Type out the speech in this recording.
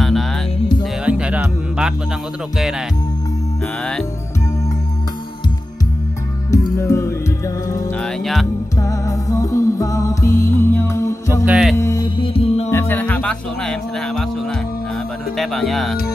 Đấy, thì anh thấy là bass vẫn đang có rất ok này. Đấy. Đấy nhá. Ok. Em sẽ hạ bass xuống này, em sẽ hạ bass xuống này. Đấy, và đưa tép vào nhá.